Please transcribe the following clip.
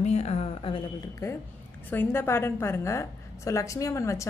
Available இருக்குது. So இந்த pattern பாருங்கள். ஸோ லக்ஷ்மி அம்மன் வச்ச